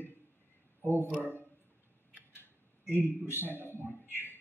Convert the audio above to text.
Over 80% of market share.